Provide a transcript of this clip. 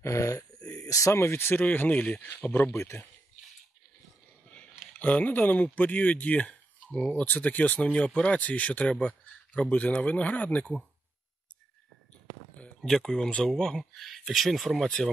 Саме від сирої гнилі обробити. На даному періоді оце такі основні операції, що треба робити на винограднику. Дякую вам за увагу. Якщо інформація вам